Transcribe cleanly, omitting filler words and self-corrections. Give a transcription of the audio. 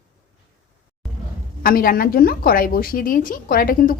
আমি রান্নার জন্য কড়াই বসিয়ে দিয়েছি। কড়াইটা কিন্তু